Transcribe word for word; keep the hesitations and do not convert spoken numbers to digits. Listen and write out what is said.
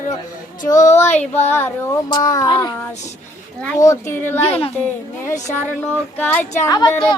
চোয়াই বারো মাস। পতির লাইতে নেশার নৌকায় চাঁদের।